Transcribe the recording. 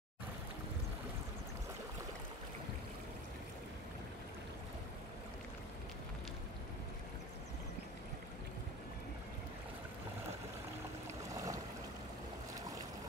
(no speech)